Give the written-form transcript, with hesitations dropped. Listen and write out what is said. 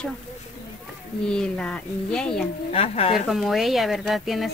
Y ella. Ajá. Pero como ella, ¿verdad? Tiene